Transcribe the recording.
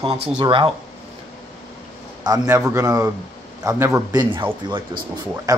Tonsils are out. I've never been healthy like this before, ever.